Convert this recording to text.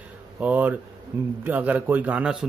और अगर कोई गाना सुन।